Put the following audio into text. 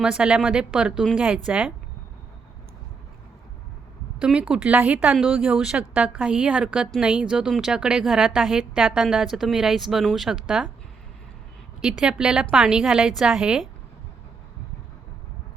मसाल्यामध्ये परतून घ्यायचा आहे. तुम्ही कुठलाही तांदूळ घेऊ शकता, काही हरकत नाही. जो तुमच्याकडे घरात आहे त्या तांदळाचा तुम्ही राईस बनवू शकता. इथे आपल्याला पाणी घालायचं आहे.